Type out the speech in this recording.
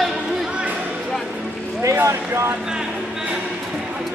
Stay on it, John.